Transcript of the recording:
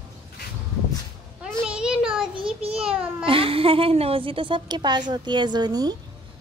और मेरी नोजी भी है मम्मा। नोजी तो सबके पास होती है जोनी।